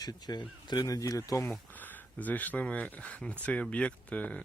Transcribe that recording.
3 неділі тому зайшли ми на цей об'єкт.